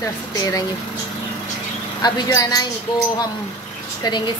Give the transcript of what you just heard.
तरह से पेड़ हैं ये। अभी जो है ना इनको हम करेंगे।